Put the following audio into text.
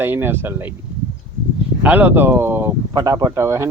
એને અસર લાગી. હાલો તો ફટાફટ હવે હે.